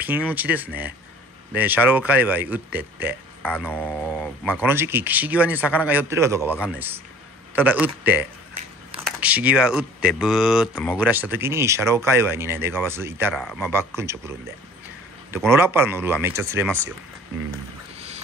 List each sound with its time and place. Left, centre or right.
0.0 s a man's voice: centre
3.4 s a man's voice: centre
11.0 s speech: centre
15.3 s speech: centre
17.9 s a sound: centre